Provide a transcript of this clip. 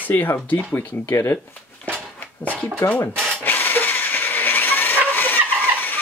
See how deep we can get it. Let's keep going.